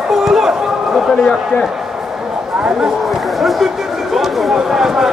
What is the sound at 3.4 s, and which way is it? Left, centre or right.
Speech, centre.